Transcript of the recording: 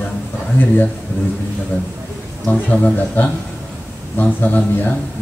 Yang terakhir ya, penulis ini kata mangsana datang, mangsana miang.